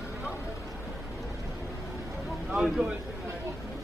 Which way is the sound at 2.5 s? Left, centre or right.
Centre.